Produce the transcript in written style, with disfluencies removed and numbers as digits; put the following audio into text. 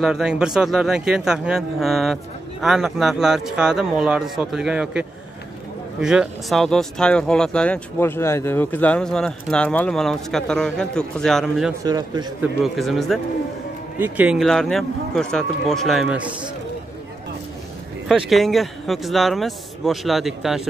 Bir soatlardan keyin taxminan aniq narxlar chiqadi, mollarni sotilgan yoki уже savdosi tayyor holatlari ham chiqib boshlaydi. Ho'kizlarimiz mana normal, mana bu kattaroq ekan, 9,5 million so'rab turishibdi bu ho'kizimizni. И keyingilarini ham ko'rsatib boshlaymiz. Xo'sh, keyingi ho'kizlarimiz boshladik.